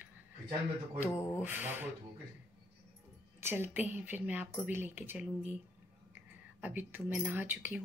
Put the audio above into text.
Kitchen में तो कोई तो चलते हैं, फिर मैं आपको भी लेके चलूँगी। अभी तो मैं नहा चुकी हूँ।